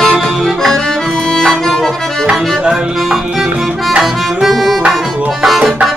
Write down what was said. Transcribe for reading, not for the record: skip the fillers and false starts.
مجروح والقلب مجروح.